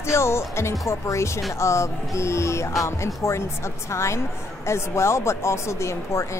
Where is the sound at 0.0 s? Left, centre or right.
Left.